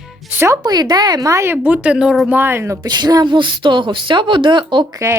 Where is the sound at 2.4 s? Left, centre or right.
Right.